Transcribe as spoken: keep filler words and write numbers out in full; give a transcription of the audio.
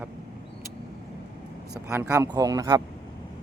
สะพานข้ามคลองนะครับ